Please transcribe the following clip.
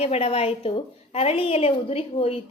ಬಡವಾಯಿತು, ಅರಳಿ ಎಲೆ ಉದುರಿ ಹೋಯಿತು.